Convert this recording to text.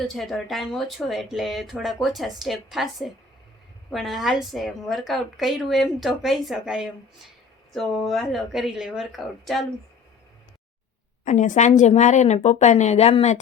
છે તો ટાઈમ ઓછો એટલે થોડાક ઓછા સ્ટેપ થશે, પણ હાલશે એમ. વર્કઆઉટ કર્યું એમ તો કહી શકાય એમ. તો હાલો, કરી લે વર્કઆઉટ ચાલુ. અને સાંજે મારે ને પપ્પાને ગામમાંથી.